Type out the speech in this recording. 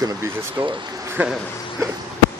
Going to be historic.